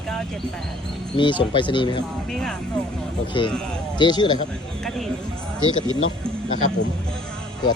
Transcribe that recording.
978 มีส่งไปรษณีย์ไหมครับ มีค่ะส่ง โอเค เจ๊ชื่ออะไรครับ กระถิน เจ๊กระถินเนาะนะครับผม